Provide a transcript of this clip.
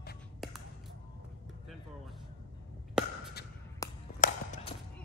10-4-1.